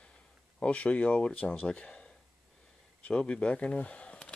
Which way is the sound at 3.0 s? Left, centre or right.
Centre.